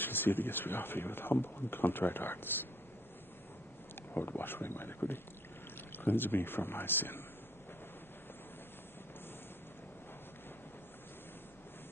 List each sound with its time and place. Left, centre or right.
0.0 s speech: left
4.1 s speech: left